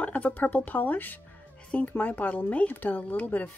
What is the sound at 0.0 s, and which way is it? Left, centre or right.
Speech, left.